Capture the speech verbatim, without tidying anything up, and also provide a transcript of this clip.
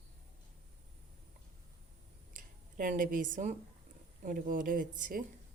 രണ്ട് പീസും ഒരുപോലെ വെച്ച്.